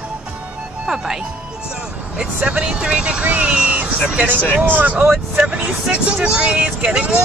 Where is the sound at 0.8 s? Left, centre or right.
Centre.